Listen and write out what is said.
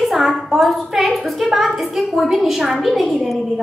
साथ। और फ्रेंड्स उसके बाद इसके कोई भी निशान भी नहीं रहने देगा।